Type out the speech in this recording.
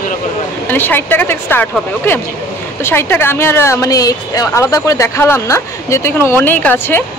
মানে 60 টাকা থেকে স্টার্ট হবে। ওকে, তো 60 টাকা আমি আর মানে আলাদা করে দেখালাম না, যেহেতু এখানে অনেক আছে।